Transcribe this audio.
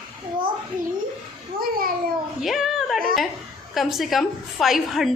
वो पिंक, वो yellow. Yeah, that is कम से कम 500।